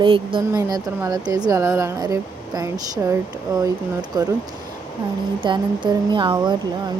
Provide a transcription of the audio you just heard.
1-2 महिन्यात तर मला तेच घालावं लागणार आहे, pant shirt ignore करून. आणि त्यानंतर मी आवरलं आणि.